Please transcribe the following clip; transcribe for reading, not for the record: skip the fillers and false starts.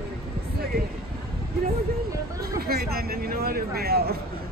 You know what, then you know what, it'll be out.